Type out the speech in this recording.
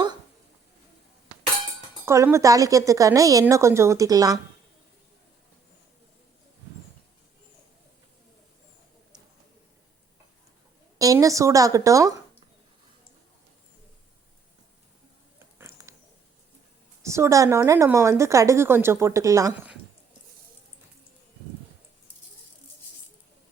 குழம்பு தாளிக்கிறதுக்கான எண்ணெய் கொஞ்சம் ஊற்றிக்கலாம். எண்ணெய் சூடாகட்டும். சூடானோடனே நம்ம வந்து கடுகு கொஞ்சம் போட்டுக்கலாம்.